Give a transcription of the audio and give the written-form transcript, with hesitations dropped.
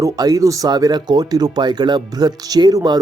5,000 ಕೋಟಿ ರೂಪಾಯಿಗಳ ಬೃಹತ್ ಷೇರು.